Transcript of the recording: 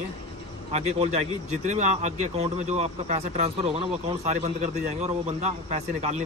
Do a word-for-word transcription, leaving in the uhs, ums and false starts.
है, आगे कॉल जाएगी। जितने भी आगे अकाउंट में जो आपका पैसा ट्रांसफर होगा ना, वो अकाउंट सारे बंद कर दिए जाएंगे और वो बंदा पैसे निकाल नहीं।